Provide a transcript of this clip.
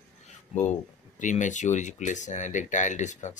वो premature ejaculation, erectile dysfunction.